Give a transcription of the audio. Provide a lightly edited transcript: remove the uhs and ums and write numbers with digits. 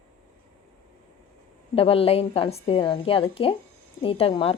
Double line ಕಾಣಿಸ್ತಿದೆ ನನಗೆ, ಅದಕ್ಕೆ ನೀಟಾಗಿ ಮಾರ್ಕ್.